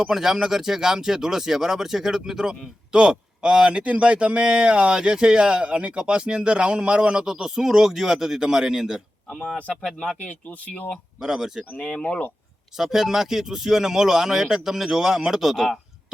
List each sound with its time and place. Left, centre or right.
0.0 s speech: centre
7.3 s speech: centre
10.2 s speech: left
11.2 s speech: centre
11.8 s speech: centre
12.7 s speech: centre